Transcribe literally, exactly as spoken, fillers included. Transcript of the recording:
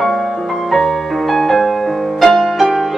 (no speech)